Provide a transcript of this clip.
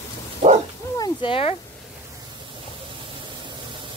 No one's there.